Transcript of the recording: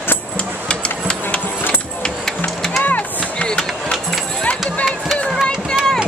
Yes! Let the banks do the right thing!